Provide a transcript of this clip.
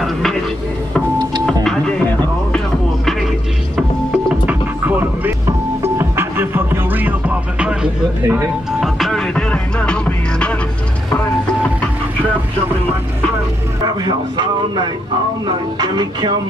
I just had a whole for a package. Quarter million. I just fuck your real off and honey. Hey, hey. A 30, that ain't nothing, I'm being honest. Trap jumping like the sun. Trap house all night, all night. Let me count.